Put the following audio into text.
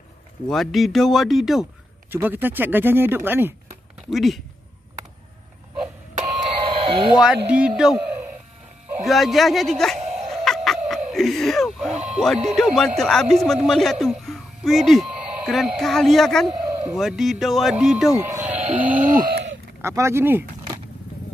Wadidaw, wadidaw. Coba kita cek gajahnya hidup nggak nih? Widih. Wadidaw. Gajahnya juga. Wadidaw, mantul abis teman-teman, lihat tuh. Widih, keren kali ya kan? Wadidaw, wadidaw. Apalagi nih?